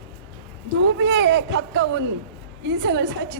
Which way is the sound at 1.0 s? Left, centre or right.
Right.